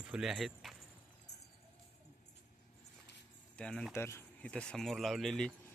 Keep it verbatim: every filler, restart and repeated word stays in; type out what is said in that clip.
फुले आहेत. त्यानंतर इथं समोर लावलेली.